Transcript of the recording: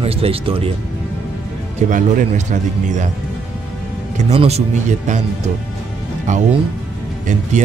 Nuestra historia, que valore nuestra dignidad, que no nos humille tanto, aún en tierra.